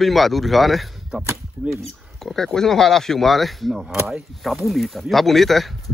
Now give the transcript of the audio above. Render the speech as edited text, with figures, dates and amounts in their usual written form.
Bem maduro já, né? Tá pronto comer, amigo. Qualquer coisa não vai lá filmar, né? Não vai. Tá bonita, viu? Tá bonita, é?